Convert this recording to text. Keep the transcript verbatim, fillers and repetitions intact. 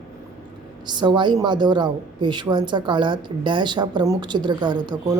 सवाई माधवराव पेशव्यांच्या काळात डॅश हा प्रमुख चित्रकार होता. कोण?